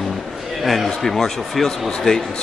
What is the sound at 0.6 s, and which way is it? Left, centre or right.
Speech, centre.